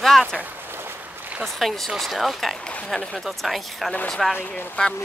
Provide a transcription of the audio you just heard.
Water. Dat ging dus heel snel. Kijk, we zijn dus met dat treintje gegaan en we waren hier in een paar minuten.